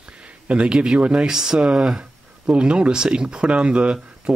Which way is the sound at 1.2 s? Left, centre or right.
Centre.